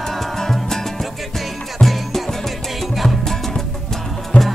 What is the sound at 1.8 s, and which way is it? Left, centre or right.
Music, centre.